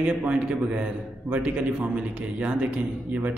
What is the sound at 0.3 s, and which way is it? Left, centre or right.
A man's voice, right.